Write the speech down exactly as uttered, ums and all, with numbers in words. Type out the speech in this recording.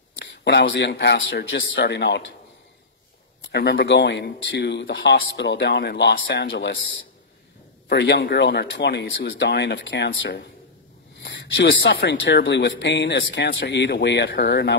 When I was a young pastor, just starting out, I remember going to the hospital down in Los Angeles for a young girl in her twenties who was dying of cancer. She was suffering terribly with pain as cancer ate away at her, and I